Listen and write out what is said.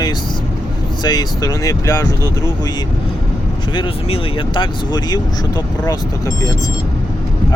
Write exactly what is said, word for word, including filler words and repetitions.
З цієї сторони пляжу до другої. Щоб ви розуміли, я так згорів, що то просто капець.